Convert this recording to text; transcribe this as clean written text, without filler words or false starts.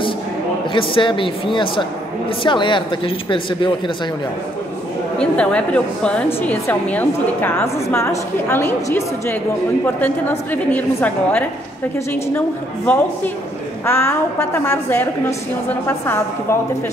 Recebem, enfim, esse alerta que a gente percebeu aqui nessa reunião? Então, é preocupante esse aumento de casos, mas acho que, além disso, Diego, o importante é nós prevenirmos agora para que a gente não volte ao patamar zero que nós tínhamos ano passado, que volte a fechar.